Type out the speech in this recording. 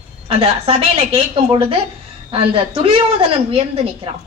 அந்த சபையில கேட்கும் பொழுது அந்த துரியோதனன் உயர்ந்து நிற்கிறான்.